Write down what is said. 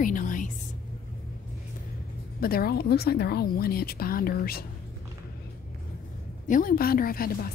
Nice. But they're all, it looks like they're all 1-inch binders. The only binder I've had to buy